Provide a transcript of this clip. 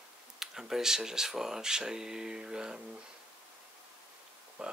And basically I just thought I'd show you, well,